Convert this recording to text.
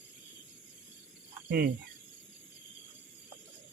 นี่